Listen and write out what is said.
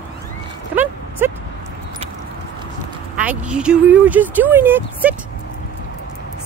Come on, sit. You were just doing it. Sit.